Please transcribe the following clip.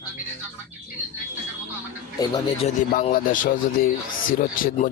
এভাবে যদি বাংলাদেশেও যদি চিরচ্ছেদ।